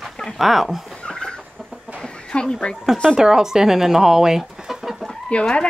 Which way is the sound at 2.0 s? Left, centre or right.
Left.